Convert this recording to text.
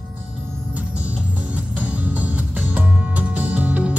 (no speech)